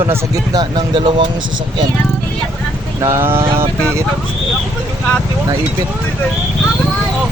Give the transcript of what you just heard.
Nasa gitna ng dalawang sasakyan na piit, na ipit.